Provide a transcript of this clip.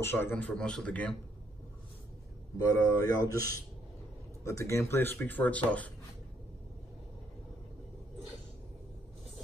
Shotgun for most of the game. But yeah, I'll just let the gameplay speak for itself.